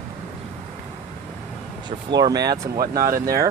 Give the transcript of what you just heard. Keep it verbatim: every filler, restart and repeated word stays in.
Your floor mats and whatnot in there.